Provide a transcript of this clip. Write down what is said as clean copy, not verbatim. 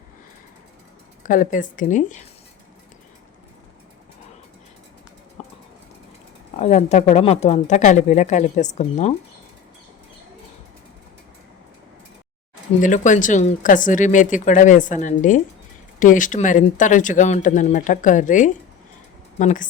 కలిపేసుకుని అదంతా కూడా మొత్తం అంతా కలిపేలా కలిపేసుకుందాం. ఇందులో కొంచెం కసూరి మేతి కూడా వేసానండి. టేస్ట్ మరింత రుచిగా ఉంటుందన్నమాట కర్రీ. మనకి.